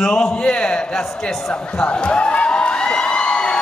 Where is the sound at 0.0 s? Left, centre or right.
Centre.